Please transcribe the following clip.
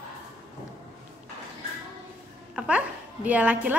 Apa? Dia laki-laki.